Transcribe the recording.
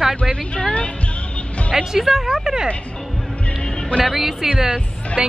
Tried waving to her, and she's not having it. Whenever you see this, thank